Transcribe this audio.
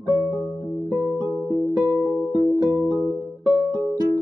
(no speech)